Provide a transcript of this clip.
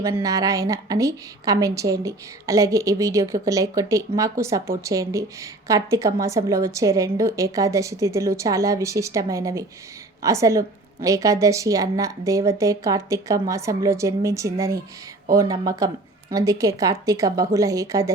శ్రీమన్నారాయణ అని కామెంట్ చేయండి. అలాగే ఈ వీడియోకి ఒక లైక్ కొట్టి మాకు సపోర్ట్ చేయండి. కార్తీక మాసంలో వచ్చే రెండు ఏకాదశి తిథులు చాలా విశిష్టమైనవి. అసలు ఏకాదశి అన్న దేవతే కార్తీక మాసంలో జన్మించిందని ఓ నమ్మకం. అందుకే కార్తీక బహుళ ఏకాదశి.